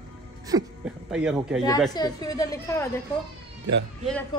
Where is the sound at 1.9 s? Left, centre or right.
Centre.